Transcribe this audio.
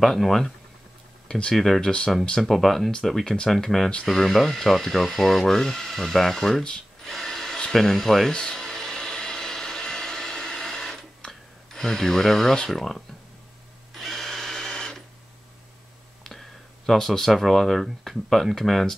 Button 1. You can see there are just some simple buttons that we can send commands to the Roomba, tell it to go forward or backwards, spin in place, or do whatever else we want. There's also several other button commands